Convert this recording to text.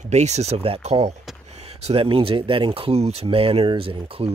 Basis of that call. So that means that includes manners, it includes